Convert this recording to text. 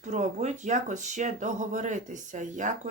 Пробують якось ще договоритися, якось.